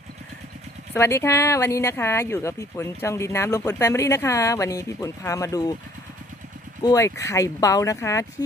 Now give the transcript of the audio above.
สวัสดีค่ะ วันนี้นะคะ อยู่กับพี่ฝนช่องดินน้ำลมฝนแฟมิลี่นะคะ วันนี้พี่ฝนพามาดู กล้วยไข่เบานะคะที่